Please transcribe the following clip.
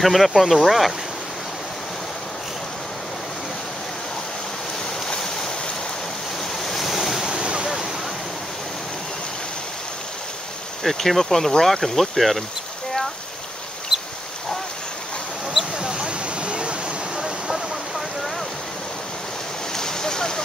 Coming up on the rock. It came up on the rock and looked at him. Yeah. Oh, look at him. Aren't they cute? Oh, there's another one farther out, too. Looks like a